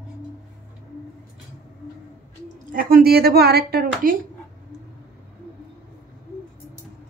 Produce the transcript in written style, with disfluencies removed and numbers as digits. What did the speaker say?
এখন দিয়ে দেবো আরেকটা রুটি।